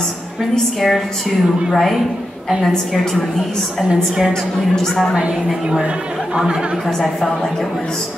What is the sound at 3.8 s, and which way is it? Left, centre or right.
Speech, right.